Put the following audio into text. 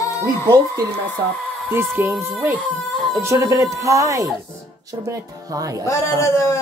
We both didn't mess up. This game's rigged. It should have been a tie. Should have been a tie. A tie.